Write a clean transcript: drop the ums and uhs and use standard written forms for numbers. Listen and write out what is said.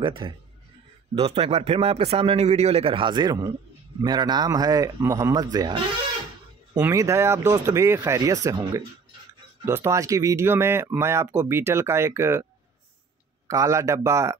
स्वागत है। दोस्तों, एक बार फिर मैं आपके सामने नई वीडियो लेकर हाजिर हूँ। मेरा नाम है मोहम्मद ज़ियाद। उम्मीद है आप दोस्त भी खैरियत से होंगे। दोस्तों, आज की वीडियो में मैं आपको बीटल का एक काला डब्बा।